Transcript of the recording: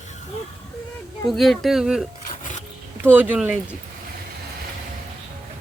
ಪುಗೆಟ್ ತೋಜುನ್ಲೆಜ್ಜಿ.